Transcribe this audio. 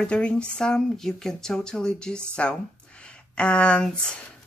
Ordering some, you can totally do so. And